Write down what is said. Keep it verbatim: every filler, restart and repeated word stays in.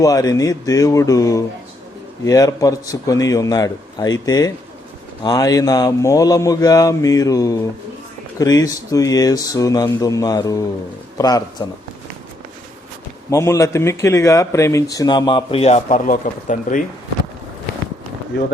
వారిని దేవుడు ఏర్పరచుకొని ఉన్నాడు. అయితే ఆయన మూలముగా మీరు క్రీస్తు యేసునందున్నారు. ప్రార్థన. మమ్మల్ని అతి మిక్కిలిగా ప్రేమించిన మా ప్రియ పరలోకపు తండ్రి.